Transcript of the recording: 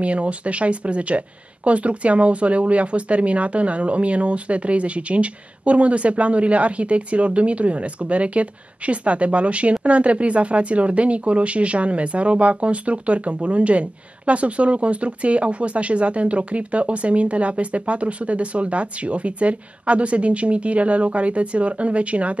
1916. Construcția mausoleului a fost terminată în anul 1935, urmându-se planurile arhitecților Dumitru Ionescu Berechet și State Baloșin, în antrepriza fraților de Nicolo și Jean Mezaroba, constructori câmpulungeni. La subsolul construcției au fost așezate într-o criptă osemintele a peste 400 de soldați și ofițeri aduse din cimitirele localităților învecinate.